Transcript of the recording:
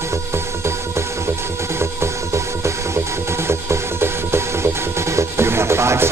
You have 5.